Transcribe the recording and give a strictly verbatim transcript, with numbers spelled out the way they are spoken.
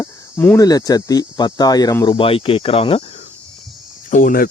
மூணு லட்சத்தி பத்தாயிரம் ரூபாய் கேட்குறாங்க ஓனர்.